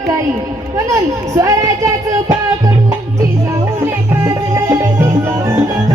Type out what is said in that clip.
ताई. म्हणून स्वराज्याचं बाळकडू जिजाऊने पाजलं, जिजाऊने.